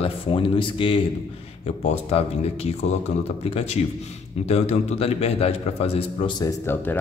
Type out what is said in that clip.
Telefone no esquerdo. Eu posso estar vindo aqui e colocando outro aplicativo. Então eu tenho toda a liberdade para fazer esse processo de alteração.